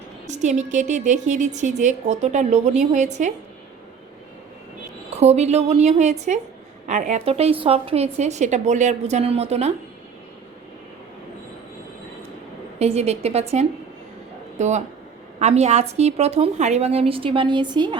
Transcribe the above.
মিষ্টি আমি কেটে দেখিয়ে দিচ্ছি যে কতটা লোভনীয় হয়েছে, খুবই লোভনীয় হয়েছে আর এতটাই সফট হয়েছে সেটা বলে আর বোঝানোর মতো না। এই যে দেখতে পাচ্ছেন, তো আমি আজকেই প্রথম হাঁড়িভাঙা মিষ্টি বানিয়েছি।